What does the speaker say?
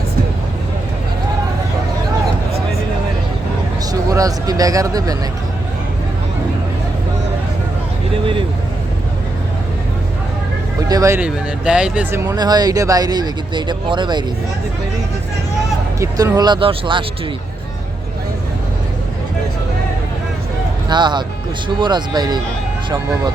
শুভরাজ কি ব্যাগার দেবে নাকি? ওইটা বাইরে হইবে না, দেখাইতেছে মনে হয় এইটা বাইরে হইবে, কিন্তু এইটা পরে বাইরে হইবে। কীর্তন হোলা 10 লাস্ট ট্রিপ। হ্যাঁ হ্যাঁ, শুভরাজ বাইরে হইবে সম্ভবত।